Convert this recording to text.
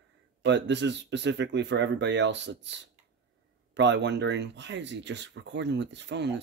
But this is specifically for everybody else that's probably wondering, why is he just recording with his phone?